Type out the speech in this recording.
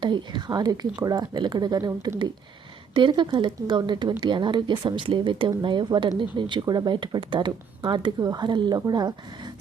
ఆరోగ్యం కూడా నిలకడగానే ఉంటుంది. దీర్ఘకాలికంగా ఉన్నటువంటి అనారోగ్య సమస్యలు ఏవైతే ఉన్నాయో వాటన్నిటి నుంచి కూడా బయటపడతారు. ఆర్థిక వ్యవహారాల్లో కూడా.